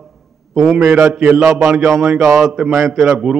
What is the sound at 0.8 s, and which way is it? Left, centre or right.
Speech, right.